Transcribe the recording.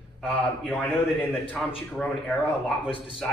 I know that in the Tom Ciccarone era, a lot was decided.